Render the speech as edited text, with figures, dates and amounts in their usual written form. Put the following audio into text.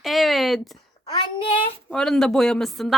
Evet. Anne. Oranı da boyamışsın.